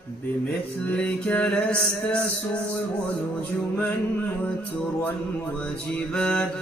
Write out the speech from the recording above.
بمثلك لست نجما وترا وجبال.